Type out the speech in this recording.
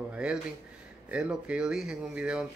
A Edwin. Es lo que yo dije en un video.